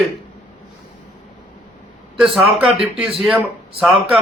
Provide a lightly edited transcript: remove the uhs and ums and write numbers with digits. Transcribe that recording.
تے سابقہ ڈپٹی سی ایم، سابقہ۔